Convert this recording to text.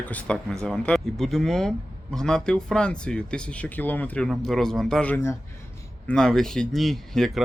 Якось так ми завантажимо. І будемо гнати у Францію. 1000 кілометрів нам до розвантаження на вихідні якраз.